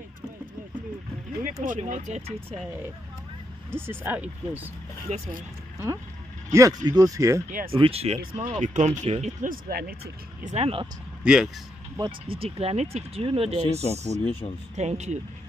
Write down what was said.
Wait, wait, wait. You people should not get it. This is how it goes. This one. Hmm? Yes, it goes here. Yes. Reach here. It's more It comes here. It looks granitic. Is that not? Yes. But the granitic, do you know there's some foliations? Thank you.